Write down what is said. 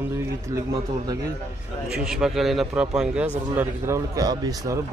Dvigatellik motordagi 3-pokoleniya propan gaz, rullar gidravlika, ABSlari.